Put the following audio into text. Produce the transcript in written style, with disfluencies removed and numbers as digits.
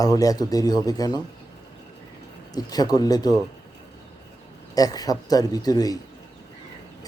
তাহলে এত দেরি হবে কেন? ইচ্ছা করলে তো এক সপ্তাহের ভিতরেই।